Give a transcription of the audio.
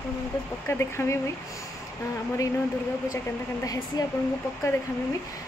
ଆପଣମାନଙ୍କୁ ପକ୍କା ଦେଖାମି ମୁଇଁ। ଆମର ଇନ ଦୁର୍ଗା ପୂଜା କେନ୍ତା କେନ୍ତା ହେସି, ଆପଣଙ୍କୁ ପକ୍କା ଦେଖାମି ମୁଇଁ।